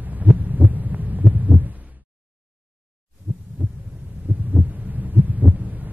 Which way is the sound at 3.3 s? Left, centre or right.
Right.